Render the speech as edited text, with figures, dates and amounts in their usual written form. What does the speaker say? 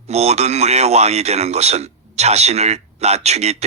모든 물의 왕이 되는 것은 자신을 낮추기.